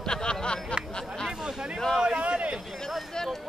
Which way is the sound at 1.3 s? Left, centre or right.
Centre.